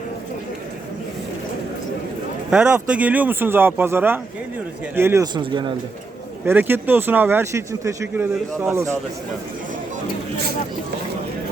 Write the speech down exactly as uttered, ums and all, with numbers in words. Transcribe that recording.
Her hafta geliyor musunuz abi pazara? Geliyoruz genelde. Geliyorsunuz genelde. Bereketli olsun abi. Her şey için teşekkür ederiz. Sağ olasın. Sağ olasın abi.